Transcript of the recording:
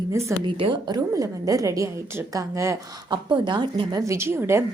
சொல்லிட்டு ரூமில் வந்து ரெடி ஆகிட்டு இருக்காங்க. அப்போதான் நம்ம விஜயோட